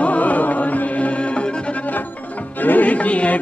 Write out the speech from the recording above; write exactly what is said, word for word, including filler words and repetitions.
Türkiye.